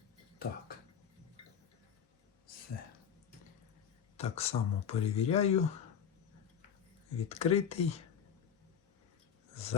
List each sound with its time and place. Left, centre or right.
4.2 s speech: centre
7.2 s speech: centre